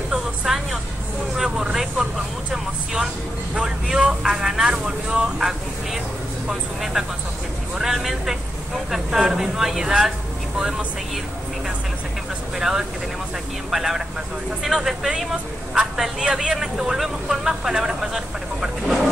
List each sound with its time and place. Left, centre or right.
0.5 s a man's voice: centre
12.5 s a man's voice: centre